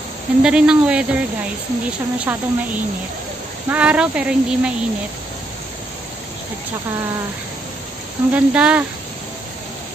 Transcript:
Ganda rin ng weather, guys. Hindi siya masyadong mainit. Maaraw pero hindi mainit. At saka, ang ganda.